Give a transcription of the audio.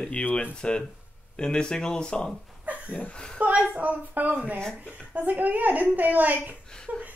You went and said, and they sing a little song. Yeah. Well, I saw the poem there. I was like, oh yeah, didn't they like...